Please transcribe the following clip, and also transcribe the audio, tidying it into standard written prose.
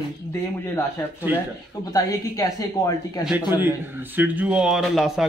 दे मुझे लाशा एपिसोड है, तो बताइए कि कैसे क्वालिटी कैसे। देखो जी, सिडजू और लासा।